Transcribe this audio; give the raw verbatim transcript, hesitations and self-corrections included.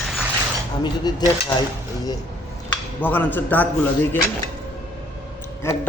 আমি যদি দেখাই, এই যে বগালাঞ্চের দাঁতগুলো দেখেন, একদম।